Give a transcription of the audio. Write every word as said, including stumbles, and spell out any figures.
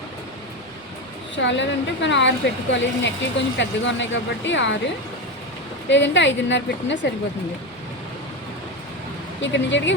Shoulder అంటే మనం ఆరు పెట్టుకోవాలి. నెక్లు కొంచెం పెద్దగా ఉన్నాయి కాబట్టి ఆరు, లేదంటే ఐదున్నర పెట్టినా సరిపోతుంది. ఇక్కడ నుంచి.